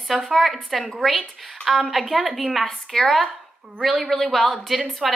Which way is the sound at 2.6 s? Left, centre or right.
Centre.